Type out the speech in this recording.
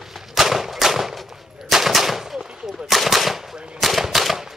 There's still people that framing.